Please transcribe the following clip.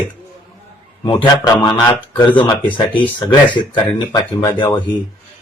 मोठ्या प्रमाणात कर्जमाफीसाठी सगळ्या शेतकऱ्यांनी पाठिंबा द्यावा ही.